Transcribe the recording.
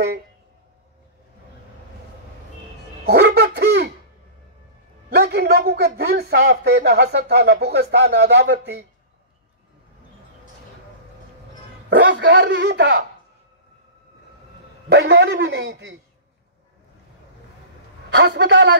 गुर्बत थी, लेकिन लोगों के दिल साफ थे, ना हसद था, ना बुग़्ज़ था, ना अदावत थी। रोजगार नहीं था, बेईमानी भी नहीं थी। अस्पताल।